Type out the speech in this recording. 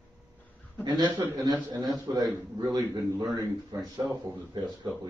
And that's what I've really been learning for myself over the past couple of